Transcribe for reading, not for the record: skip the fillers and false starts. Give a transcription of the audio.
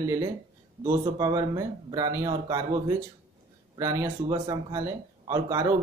ले लें 200 पावर में ब्रानिया और कार्बोवेज। ब्रानिया सुबह शाम खा लें और।